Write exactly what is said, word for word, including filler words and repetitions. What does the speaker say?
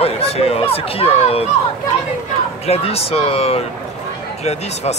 Ouais, c'est euh, c'est qui euh, Gladys euh, Gladys, enfin.